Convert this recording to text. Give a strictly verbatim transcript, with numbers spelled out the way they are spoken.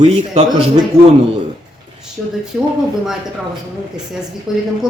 Ви їх Все, ви також ознайомлені. виконували. Щодо цього ви маєте право звернутися з відповідним.